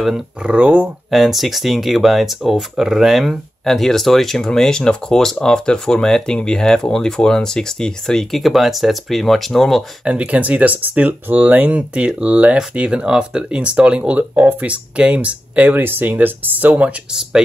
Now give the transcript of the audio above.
Pro and 16 gigabytes of RAM. And here the storage information, of course, after formatting we have only 463 gigabytes. That's pretty much normal. And we can see there's still plenty left even after installing all the Office games, everything. There's so much space.